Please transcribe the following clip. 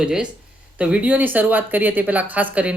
જઈશ. તો વિડીયોની શરૂઆત કરીએ તે પહેલાં ખાસ કરીને.